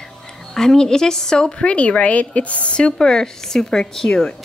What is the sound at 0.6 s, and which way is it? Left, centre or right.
A woman's voice, centre.